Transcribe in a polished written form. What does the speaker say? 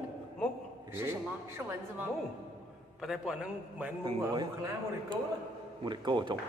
មូស 是什么？是蚊子吗？ មូសប៉ុន្តែពួកហ្នឹងមិនមែនមូសមូសខ្លាមូសដែកគោល មូសដែកគោលចុង។